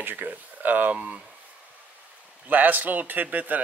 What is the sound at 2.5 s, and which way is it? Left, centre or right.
Speech, right.